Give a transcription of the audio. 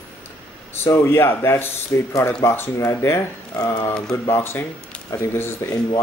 So yeah, that's the product boxing right there. Good boxing. I think this is the invoice.